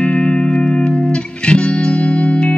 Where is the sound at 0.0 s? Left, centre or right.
Left.